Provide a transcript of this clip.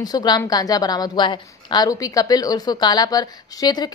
300 ग्राम गांजा बरामद हुआ है। आरोपी कपिल उर्फ काला पर क्षेत्र।